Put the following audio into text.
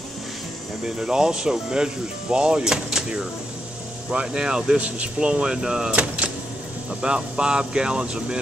And then it also measures volume here. Right now, this is flowing about 5 gallons a minute.